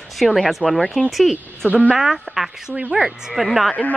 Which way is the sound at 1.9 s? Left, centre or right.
Centre.